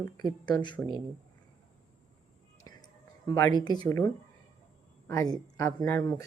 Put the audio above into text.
কীর্তন শুনিনি। বাড়িতে চলুন, আজ আপনার মুখে।